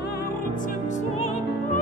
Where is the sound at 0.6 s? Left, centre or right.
Left.